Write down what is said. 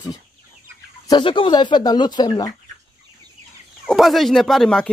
C'est ce que vous avez fait dans l'autre ferme là. Vous pensez que je n'ai pas remarqué?